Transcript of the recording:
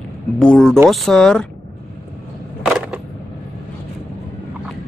Bulldozer.